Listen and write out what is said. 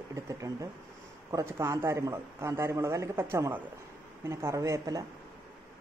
എടുത്തിട്ടുണ്ട്. കുറച്ച് കാന്താരിമുളക് അല്ലെങ്കിൽ പച്ചമുളക്, പിന്നെ കറിവേപ്പില.